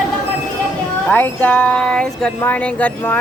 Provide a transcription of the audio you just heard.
Hi guys, good morning, good morning.